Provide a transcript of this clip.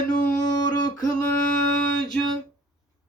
Nuru kılıcı.